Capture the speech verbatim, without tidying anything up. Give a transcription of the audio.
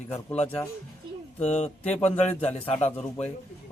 घरकुलाच्या, तर ते पण जळीत झाले साठ हजार रुपये.